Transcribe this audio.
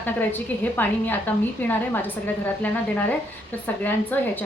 करायची की हे पाणी मी आता मी पिणार आहे, माझ्या सगळ्या घरातल्यांना देणार आहे, तर सगळ्यांचं ह्याच्या.